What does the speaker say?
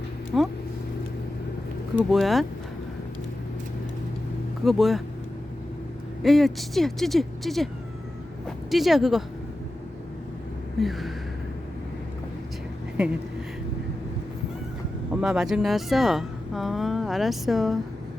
어? 그거 뭐야? 그거 뭐야? 야야, 치즈야, 치즈, 치즈, 치즈야 그거. 아이고. 엄마 마중 나왔어? 어, 알았어.